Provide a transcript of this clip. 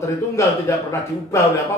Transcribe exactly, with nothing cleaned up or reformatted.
Tritunggal tidak pernah diubah oleh apa.